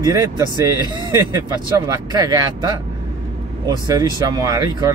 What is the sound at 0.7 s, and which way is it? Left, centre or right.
Speech, centre.